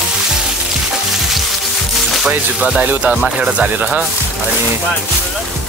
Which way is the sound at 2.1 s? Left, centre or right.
Centre.